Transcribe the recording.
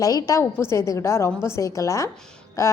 லைட்டாக உப்பு சேர்த்துக்கிட்டா, ரொம்ப சேர்க்கலை.